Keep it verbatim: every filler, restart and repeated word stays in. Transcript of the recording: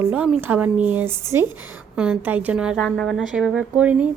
আমি খাবার নিয়ে এসেছি, তাই জন্য আর রান্না বান্না সেভাবে করিনি।